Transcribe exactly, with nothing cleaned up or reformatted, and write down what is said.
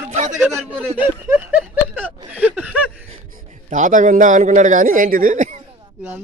తాత కొందాం అనుకున్నాడు కానీ ఏంటిది?